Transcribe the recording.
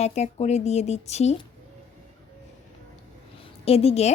এক এক করে দিয়ে দিচ্ছি। এদিকে।